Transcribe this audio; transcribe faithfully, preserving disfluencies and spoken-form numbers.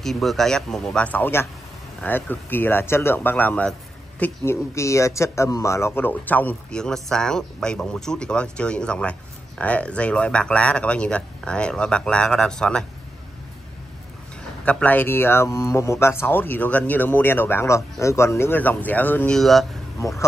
Kimber ca ét một một ba sáu nha. Đấy, cực kỳ là chất lượng, bác làm mà thích những cái chất âm mà nó có độ trong, tiếng nó sáng, bay bổng một chút thì các bác chơi những dòng này. Đấy, dây lõi bạc lá là các bác nhìn đây. Đấy, lõi bạc lá có đan xoắn này. Cặp này thì một một ba sáu thì nó gần như là model đầu bảng rồi. Đấy, còn những cái dòng rẻ hơn như một không.